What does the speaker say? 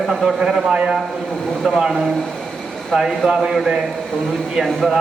സന്തോഷകരമായ ഒരു മുഹൂർത്തമാണ് സായിബാബയുടെ 95-ാം.